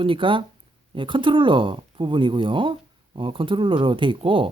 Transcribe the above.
보니까 예, 컨트롤러 부분이고요. 컨트롤러로 돼 있고.